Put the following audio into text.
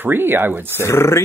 Three, I would say.